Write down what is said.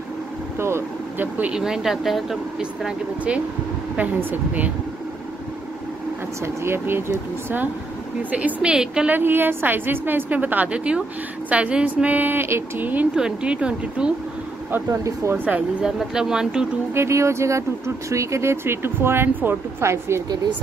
तो जब कोई इवेंट आता है तो इस तरह के बच्चे पहन सकते हैं। अच्छा जी, अब ये जो दूसरा पीस है, इसमें एक कलर ही है। साइजेस मैं इसमें बता देती हूँ। साइजेस इसमें 18, 20, 22 और 24 साइजेस है। मतलब 1 to 2 के लिए हो जाएगा, 2 to 3 के लिए, 3 to 4 and 4 to 5 year के लिए।